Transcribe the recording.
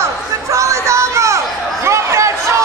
Control his elbow. Drop that shoulder.